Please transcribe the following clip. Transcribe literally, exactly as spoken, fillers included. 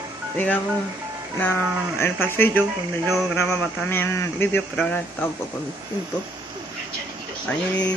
Digamos, la, el pasillo donde yo grababa también vídeos, pero ahora está un poco distinto. Ahí.